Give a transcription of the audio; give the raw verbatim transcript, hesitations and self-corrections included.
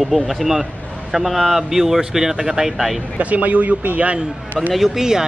Bubong kasi ma sa mga viewers ko dyan na taga Taytay, kasi mayuyupi yan. Pag nayupi yan,